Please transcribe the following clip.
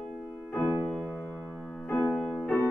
(no speech)